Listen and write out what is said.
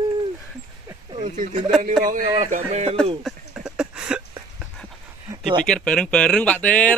Oh, sing dinteni wong ora gak melu. Dipikir bareng-bareng, Pak Ter.